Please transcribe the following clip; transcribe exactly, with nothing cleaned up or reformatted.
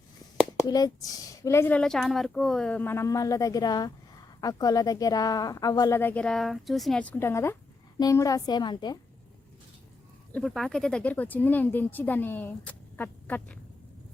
Village విలేజ్లలో చాలా వరకు మన అమ్మళ్ళ దగ్గర, అక్కోళ్ళ దగ్గర, అవ్వళ్ళ దగ్గర చూసి నేర్చుకుంటాం కదా. నేను కూడా సేమ్ అంతే. ఇప్పుడు పాక అయితే దగ్గరికి వచ్చింది. నేను దించి దాన్ని కట్ కట్.